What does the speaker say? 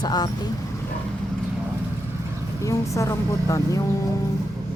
Sa atin. Yung sa rambutan, yung.